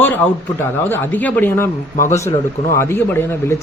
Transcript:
Output, அதாவது அதிகப்படியான மகசூல் எடுக்கணும், அதிகப்படியான விளைச்சல்.